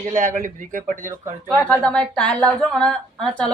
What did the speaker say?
એટલે આગળની બ્રેક પટી ગયેલો ખર્ચો. તો ખાલી તમે એક ટાયર લાવજો અને ચાલો.